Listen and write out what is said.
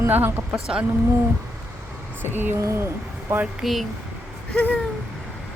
Unahan ka pa sa ano mo, sa iyong parking.